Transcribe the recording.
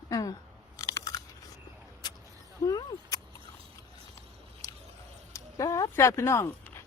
เออ แซ่บแซ่บพี่น้อง